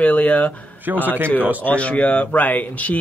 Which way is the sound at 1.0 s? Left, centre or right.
Right.